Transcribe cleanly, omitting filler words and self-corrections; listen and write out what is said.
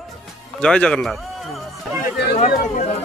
Jay Jagannath.